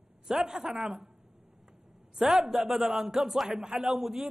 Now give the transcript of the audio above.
سأبحث عن عمل، سأبدأ بدل أن كان صاحب محل أو مدير.